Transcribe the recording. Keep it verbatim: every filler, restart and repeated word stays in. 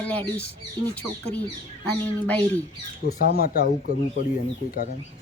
Ladies, એની છોકરી અને એની બૈરી. તો શા માટે આવું કરવું પડ્યું, એનું કોઈ કારણ?